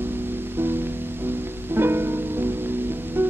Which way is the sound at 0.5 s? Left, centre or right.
Right.